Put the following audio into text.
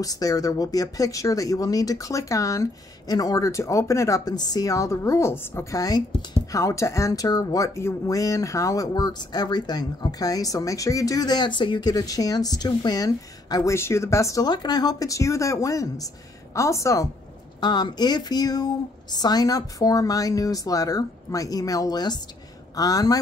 There will be a picture that you will need to click on in order to open it up and see all the rules, okay? How to enter, what you win, how it works, everything, okay? So make sure you do that so you get a chance to win. I wish you the best of luck, and I hope it's you that wins. Also, if you sign up for my newsletter, my email list, on my